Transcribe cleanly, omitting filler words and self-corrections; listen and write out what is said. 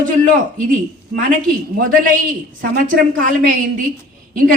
రోజుల్లో ఇది మనకి మొదలై సంవత్సరం కాలమే అయింది. ఇంకా.